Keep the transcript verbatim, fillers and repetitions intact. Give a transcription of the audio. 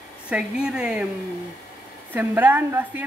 Seguir eh, sembrando, haciendo.